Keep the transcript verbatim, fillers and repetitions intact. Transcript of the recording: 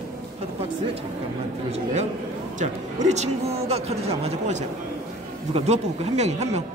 카드 박스 잠깐만 들어줄래요? 자, 우리 친구가 카드 좀 먼저 뽑아주세요. 누가 누가 뽑을까요? 한 명이 한 명.